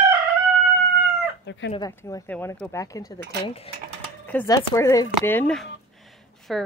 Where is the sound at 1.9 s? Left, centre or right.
Centre.